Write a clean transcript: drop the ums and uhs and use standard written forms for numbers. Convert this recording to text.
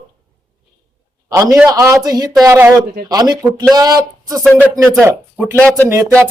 आम्ही आजही तयार आहोत. आम्ही कुठल्याच संघटनेचं, कुठल्याच नेत्याचं.